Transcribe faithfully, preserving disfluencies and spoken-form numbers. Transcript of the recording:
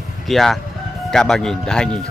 Kia K ba nghìn hai nghìn.